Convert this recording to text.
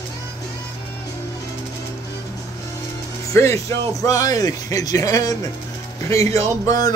Fish don't fry in the kitchen. Please don't burn.